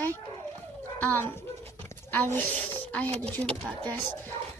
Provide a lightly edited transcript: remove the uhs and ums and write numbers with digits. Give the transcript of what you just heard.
I had a dream about this.